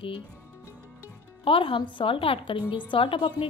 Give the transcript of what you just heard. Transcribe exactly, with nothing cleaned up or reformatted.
और हम salt add करेंगे। सॉल्ट आप अपने।